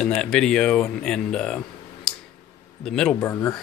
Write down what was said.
In that video and the middle burner.